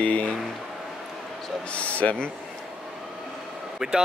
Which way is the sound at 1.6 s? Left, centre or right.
Left.